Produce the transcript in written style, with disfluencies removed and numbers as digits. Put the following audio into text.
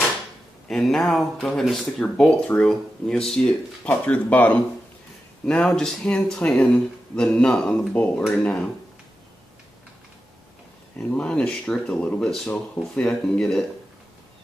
And now go ahead and stick your bolt through, and you'll see it pop through the bottom. Now just hand tighten the nut on the bolt right now. And mine is stripped a little bit, so hopefully I can get it.